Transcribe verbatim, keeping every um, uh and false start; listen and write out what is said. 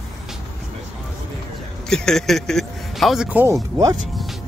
How is it cold? What?